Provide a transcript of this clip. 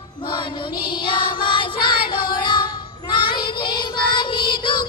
म्हणून या माझ्या डोळा नाही थेंबही.